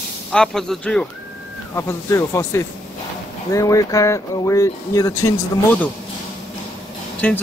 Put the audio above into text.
Up the drill, up the drill for safe. Then we need to change the model. Change.